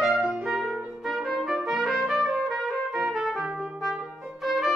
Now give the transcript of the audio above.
(no speech)